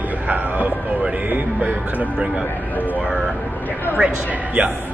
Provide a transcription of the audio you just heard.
You have already, but you'll kind of bring out more richness. Yeah.